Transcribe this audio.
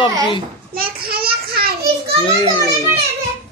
आपकी। मैं खाना खा रही हूँ। इसको।